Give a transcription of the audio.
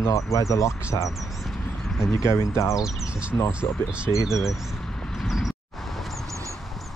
Like where the locks are, and you're going down. It's just a nice little bit of scenery.